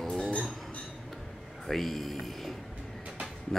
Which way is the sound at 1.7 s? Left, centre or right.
Centre.